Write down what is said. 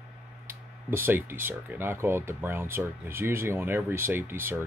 The safety circuit. And I call it the brown circuit because usually on every safety circuit